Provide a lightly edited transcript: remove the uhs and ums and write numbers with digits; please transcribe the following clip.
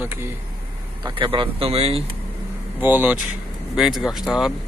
Aqui tá quebrada também. Volante bem desgastado.